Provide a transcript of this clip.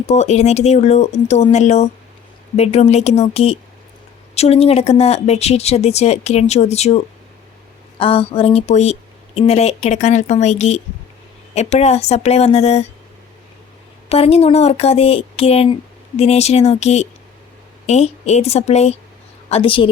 ഇപ്പോൾ എഴുന്നേറ്റതേ ഉള്ളൂ എന്ന് തോന്നുന്നല്ലോ. ബെഡ്റൂമിലേക്ക് നോക്കി. ചുളിഞ്ഞു കിടക്കുന്ന ബെഡ്ഷീറ്റ് ശ്രദ്ധിച്ച് കിരൺ ചോദിച്ചു. ആ, ഉറങ്ങിപ്പോയി. ഇന്നലെ കിടക്കാൻ അല്പം വൈകി. എപ്പോഴാ സപ്ലൈ വന്നത്? പറഞ്ഞു നുണ ഓർക്കാതെ കിരൺ ദിനേശനെ നോക്കി. ഏത് സപ്ലൈ? അത് ശരി.